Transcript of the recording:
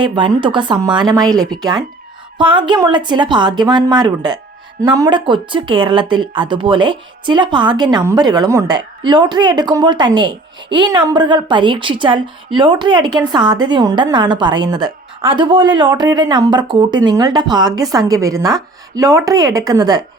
വൻതുക സമ്മാനമായി ലഭിക്കാൻ ഭാഗ്യമുള്ള ചില ഭാഗ്യവാന്മാരുണ്ട് നമ്മുടെ കൊച്ചു കേരളത്തിൽ. അതുപോലെ ചില ഭാഗ്യ നമ്പറുകളുമുണ്ട്. ലോട്ടറി എടുക്കുമ്പോൾ തന്നെ ഈ നമ്പറുകൾ പരീക്ഷിച്ചാൽ ലോട്ടറി അടിക്കാൻ സാധ്യതയുണ്ടെന്നാണ് പറയുന്നത്. അതുപോലെ ലോട്ടറിയുടെ നമ്പർ കൂട്ടി നിങ്ങളുടെ ഭാഗ്യസംഖ്യ വരുന്ന ലോട്ടറി എടുക്കുന്നത്.